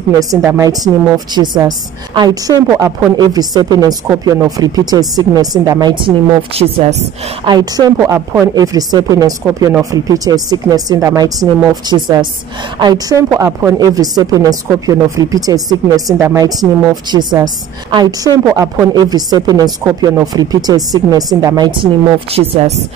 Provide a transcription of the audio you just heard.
In the mighty name of Jesus. I trample upon every serpent and scorpion of repeated sickness in the mighty name of Jesus. I trample upon every serpent and scorpion of repeated sickness in the mighty name of Jesus. I trample upon every serpent and scorpion of repeated sickness in the mighty name of Jesus. I trample upon every serpent and scorpion of repeated sickness in the mighty name of Jesus.